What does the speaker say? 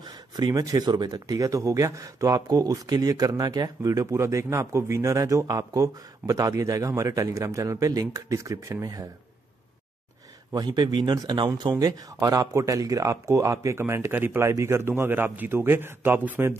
Free में 600 रुपए तक, ठीक है। तो हो गया। तो आपको उसके लिए करना क्या है, वीडियो पूरा देखना, आपको विनर है जो आपको बता दिया जाएगा हमारे टेलीग्राम चैनल पे, लिंक डिस्क्रिप्शन में है। वहीं पे विनर्स अनाउंस होंगे और आपको टेलीग्राम आपको आपके कमेंट का रिप्लाई भी कर दूंगा। अगर आप जीतोगे तो आप उसमें।